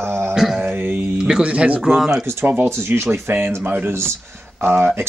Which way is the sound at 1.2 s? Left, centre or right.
Centre.